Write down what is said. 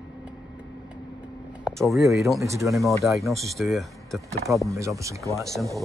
So really, you don't need to do any more diagnosis, do you? The problem is obviously quite simple.